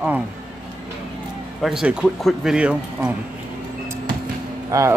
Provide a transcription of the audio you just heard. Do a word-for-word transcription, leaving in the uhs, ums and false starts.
Um, like I said, quick, quick video. Um, I.